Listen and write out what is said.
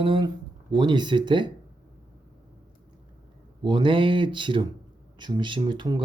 원이 있을 때 원의 지름, 중심을 통과.